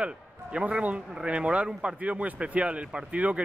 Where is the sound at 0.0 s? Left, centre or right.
Centre.